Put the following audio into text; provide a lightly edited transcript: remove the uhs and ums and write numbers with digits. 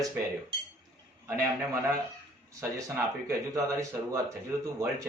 પહેર્યો અને એમને મને સજેશન આપ્યું કે હજુ તો આ તારી શરૂઆત થઈ, હજુ તો તું વર્લ્ડ.